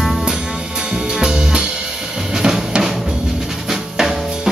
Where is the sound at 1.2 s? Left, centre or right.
Centre.